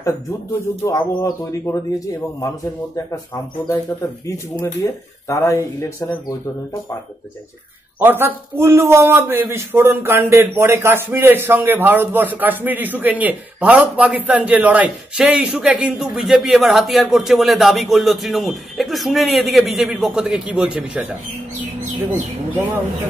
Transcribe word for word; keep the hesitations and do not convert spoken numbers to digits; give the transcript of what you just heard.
একটা যুদ্ধ যুদ্ধ আবহাওয়া তৈরি করে দিয়েছে এবং মানুষের মধ্যে একটা সাম্প্রদায়িকতার বীজ বুনে দিয়ে তারা এই ইলেকশনের বৈতরণীটা পার করতে চাইছে। অর্থাৎ পুলওয়ামা বিস্ফোরণ কাণ্ডের পরে কাশ্মীরের সঙ্গে ভারতবর্ষ, কাশ্মীর ইস্যুকে নিয়ে ভারত পাকিস্তান যে লড়াই, সেই ইস্যুকে কিন্তু বিজেপি এবার হাতিয়ার করছে বলে দাবি করলো তৃণমূল। একটু শুনে নিয়ে এদিকে বিজেপির পক্ষ থেকে কি বলছে বিষয়টা। দেখুন, পুলওয়ামা হত্যা।